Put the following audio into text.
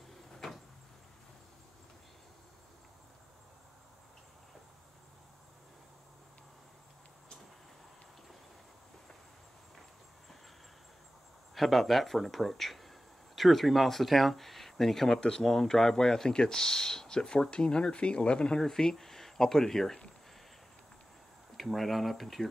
How about that for an approach? 2 or 3 miles to town, then you come up this long driveway. I think it's, is it 1,400 feet, 1,100 feet? I'll put it here. Come right on up into your